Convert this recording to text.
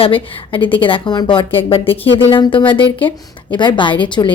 যাবে। আর এদিকে দেখো আমার বরকে একবার দেখিয়ে দিলাম তোমাদেরকে। এবার বাইরে চলে।